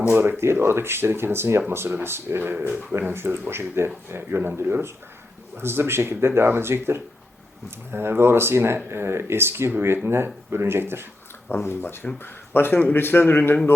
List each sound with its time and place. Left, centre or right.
0.1 s speech: right
11.4 s speech: left